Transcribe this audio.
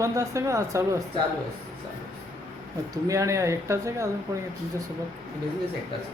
बंद असतं का चालू असतं? चालू असतं, चालू असतं. मग तुम्ही आणि एकटाच आहे का अजून कोणी आहे तुमच्यासोबत? बिझनेस एकटाच.